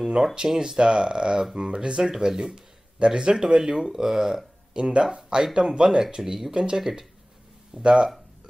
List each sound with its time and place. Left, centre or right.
0.1 s speech: centre
4.7 s speech: right
6.8 s speech: centre
7.7 s speech: right